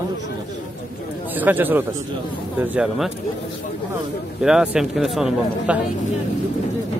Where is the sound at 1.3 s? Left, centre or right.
Centre.